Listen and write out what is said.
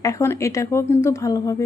এখন এটাকেও কিন্তু ভালোভাবে